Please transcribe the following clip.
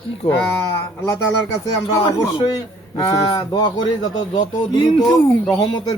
আল্লাহ তাআলার কাছে আমরা অবশ্যই দোয়া করি যত যত দ্রুত রহমতের।